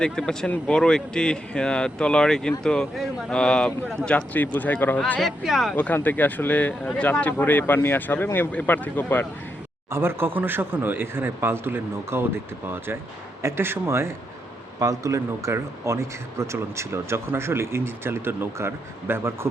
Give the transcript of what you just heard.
দেখতে পাচ্ছেন বড় একটি ট্রলারে কিন্তু যাত্রী বোঝাই করা হচ্ছে। ওখান থেকে আসলে যাত্রী ভরে এপার নিয়ে আসা হবে এবং এপার থেকে ওপার। আবার কখনো সখনো এখানে পালতুলের নৌকাও দেখতে পাওয়া যায়। একটা সময় পালতুলের নৌকার অনেক প্রচলন ছিল, যখন আসলে ইঞ্জিন চালিত নৌকার ব্যবহার খুব।